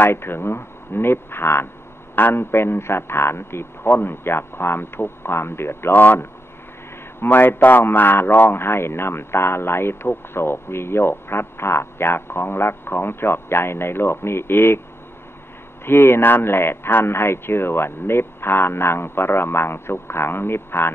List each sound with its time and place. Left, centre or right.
0.0 s speech: left
15.8 s speech: left